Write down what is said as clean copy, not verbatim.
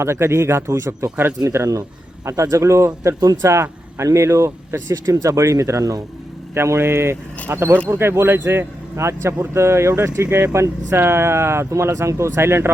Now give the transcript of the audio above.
माझा कधीही घात होऊ शकतो खरंच मित्रांनो. आता जगलो तर तुमचा आणि मेलो तर सिस्टीमचा बळी मित्रांनो. त्यामुळे आता भरपूर काही बोलायचं आहे, आजच्या पुरतं एवढंच ठीक आहे. पण तुम्हाला सांगतो, सायलेंट.